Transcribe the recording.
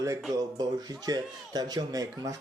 Kolego, bo życie tak ziomek, masz.